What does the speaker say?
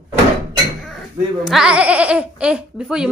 Babe, I'm Ah, eh, eh, eh, eh, before you.